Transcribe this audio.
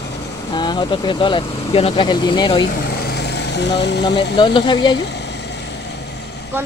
Ah, otros $3. Yo no traje el dinero, hijo. No sabía yo. Con